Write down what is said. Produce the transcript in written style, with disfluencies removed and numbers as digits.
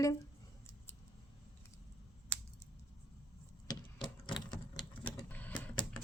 Блін.